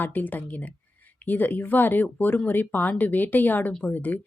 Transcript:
காட்டில் தங்கினர். இவ்வாறு ஒருமுறை பாண்டு வேட்டையாடும் பொழுது.